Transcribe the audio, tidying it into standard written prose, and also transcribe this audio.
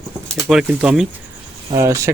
এরপরে কিন্তু আমি।